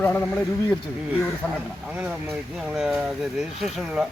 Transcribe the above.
നമ്മൾ രൂപീകരിച്ചത് ഈ ഒരു സംഘടന. അങ്ങനെ സംബന്ധിച്ച് ഞങ്ങൾ അത് രജിസ്ട്രേഷനുള്ള.